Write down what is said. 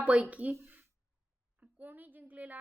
पैकी कोणी जिंकलेला?